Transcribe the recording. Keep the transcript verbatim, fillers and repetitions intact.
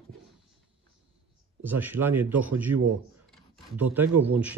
Zasilanie dochodziło do tego włącznika.